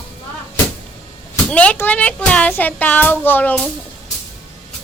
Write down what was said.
মেঘলা মেঘলা আছে, তাও গরম।